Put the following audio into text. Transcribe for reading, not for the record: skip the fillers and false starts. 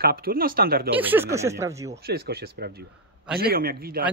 Kaptur, no standardowo. I wszystko się sprawdziło. Wszystko się sprawdziło. A Żyją jak widać.